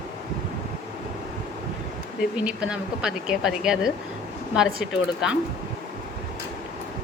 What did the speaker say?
ഇനിയിപ്പോൾ നമുക്ക് പതുക്കെ പതുക്കെ അത് മറിച്ചിട്ട് കൊടുക്കാം.